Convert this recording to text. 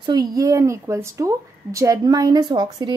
So EAN equals to Z minus oxidation.